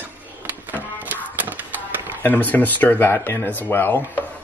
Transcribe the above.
And I'm just going to stir that in as well.